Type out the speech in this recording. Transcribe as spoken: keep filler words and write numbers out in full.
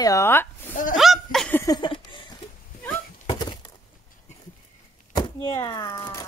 Ya. Yeah.